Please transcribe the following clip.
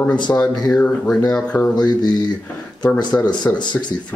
Inside in here right now, currently the thermostat is set at 63.